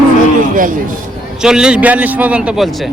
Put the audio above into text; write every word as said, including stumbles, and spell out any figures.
চল্লিশ বিয়াল্লিশ। চল্লিশ বিয়াল্লিশ পর্যন্ত বলছে।